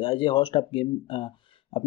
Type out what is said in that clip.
As a host आप game अपने।